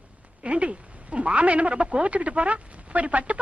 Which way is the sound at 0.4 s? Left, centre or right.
Right.